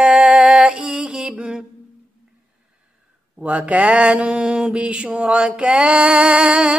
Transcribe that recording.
وكانوا بشركائهم.